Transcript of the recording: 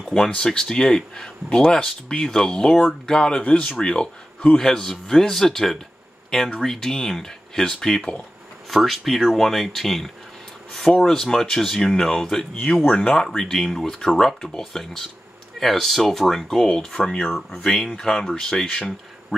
1:68, Blessed be the Lord God of Israel, who has visited and redeemed his people. 1 Peter 1:18, Forasmuch as you know that you were not redeemed with corruptible things, as silver and gold, from your vain conversation